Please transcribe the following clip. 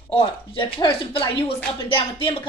Or the person feel like you was up and down with them because